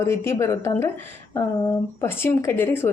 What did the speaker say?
ರೀತಿ ಬರುತ್ತೆ ಅಂದ್ರೆ ಪಶ್ಚಿಮ ಕಡೆ ರೀ.